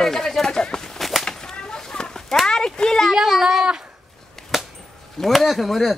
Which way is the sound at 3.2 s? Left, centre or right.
Centre.